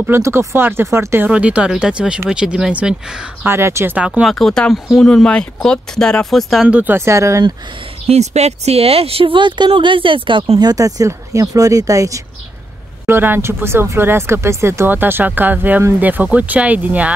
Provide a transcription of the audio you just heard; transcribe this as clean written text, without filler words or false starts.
O plântucă foarte, foarte roditoare. Uitați-vă și voi ce dimensiuni are acesta. Acum căutam unul mai copt, dar a fost Anduțu aseară în inspecție și văd că nu găsesc acum. Ia uitați-l, e înflorit aici. Flora a început să înflorească peste tot, așa că avem de făcut ceai din ea.